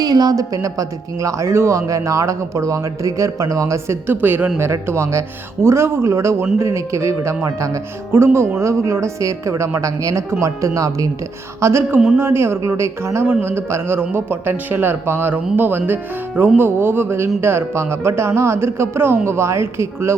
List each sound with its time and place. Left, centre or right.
0.0 s a man's voice: right
4.5 s a man's voice: right
11.6 s a man's voice: right